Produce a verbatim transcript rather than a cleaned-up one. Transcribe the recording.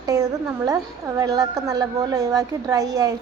ചെയ്തത് നമ്മൾ വെള്ളമൊക്കെ നല്ലപോലെ ഒഴിവാക്കി ഡ്രൈ ആയിട്ട്.